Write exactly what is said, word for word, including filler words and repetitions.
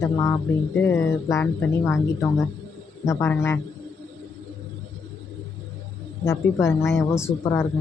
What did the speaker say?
அப்படின்ட்டு பிளான் பண்ணி வாங்கிட்டோங்க. இங்கே பாருங்களேன், கப்பி பாருங்களேன், எவ்வளோ சூப்பராக இருக்குங்க.